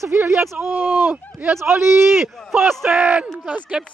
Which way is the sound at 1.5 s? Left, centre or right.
Right.